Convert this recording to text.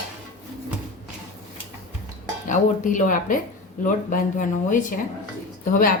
આવો ઢીલો આપણે લોટ બાંધવાનો હોય છે. તો હવે.